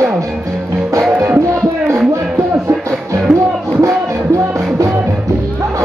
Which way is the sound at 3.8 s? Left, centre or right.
Right.